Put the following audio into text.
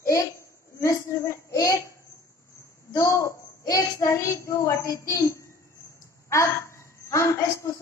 एक मिश्र 1 2 1 सही 2/3। अब हम इसको।